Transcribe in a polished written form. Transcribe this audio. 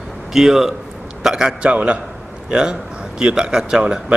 Kira tak kacau lah, ya, kira tak kacau lah.